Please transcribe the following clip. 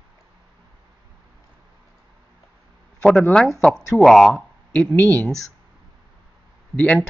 For the length of 2R, it means the